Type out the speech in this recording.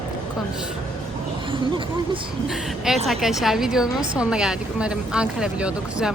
Konuş. Evet arkadaşlar, videonun sonuna geldik. Umarım Ankara Vlogu 9.